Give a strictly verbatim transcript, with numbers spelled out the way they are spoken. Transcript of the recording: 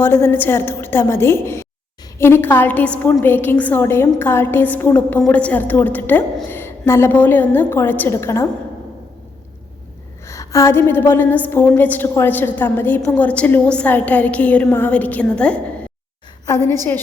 തന്നെ ചേർത്ത് കൊടുത്താൽ മതി. ഇനി കാൽ ടീസ്പൂൺ ബേക്കിംഗ് സോഡയും കാൽ ടീസ്പൂൺ ഉപ്പും കൂടെ ചേർത്ത് കൊടുത്തിട്ട് നല്ലപോലെ ഒന്ന് കുഴച്ചെടുക്കണം. ആദ്യം ഇതുപോലെ ഒന്ന് സ്പൂൺ വെച്ചിട്ട് കുഴച്ചെടുത്താൽ മതി. ഇപ്പം കുറച്ച് ലൂസായിട്ടായിരിക്കും ഈ ഒരു മാവിരിക്കുന്നത്. അതിനുശേഷം.